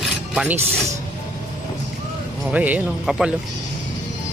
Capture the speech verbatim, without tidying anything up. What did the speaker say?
Panis. Okay, ayan oh, kapal oh.